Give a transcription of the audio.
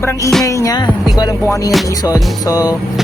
Sobrang ingay niya. Hindi ko alam kung ano yung reason. So,